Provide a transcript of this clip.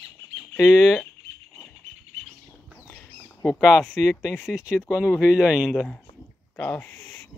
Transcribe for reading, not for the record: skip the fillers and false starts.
E o cacique tem insistido com a novilha ainda.